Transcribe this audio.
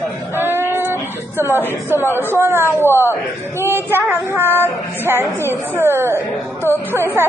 怎么说呢？我因为加上他前几次都退赛。